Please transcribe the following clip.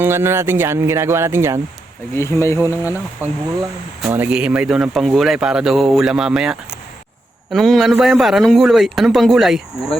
Ano natin dyan, ginagawa natin dyan? Naghihimay ho ng ano, panggulay. Oh, naghihimay daw ng panggulay para daw ulam mamaya. Anong ano ba yan para? Anong gulay? Anong panggulay? Uray.